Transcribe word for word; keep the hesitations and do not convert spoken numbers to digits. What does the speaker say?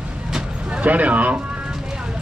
小鸟。